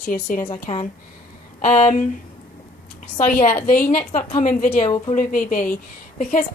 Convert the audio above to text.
To you as soon as I can. So yeah, the next upcoming video will probably be, because